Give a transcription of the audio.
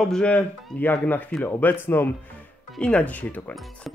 Dobrze, jak na chwilę obecną. I na dzisiaj to koniec.